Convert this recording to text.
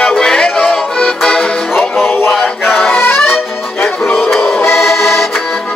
Abuelo, como Huaca exploró.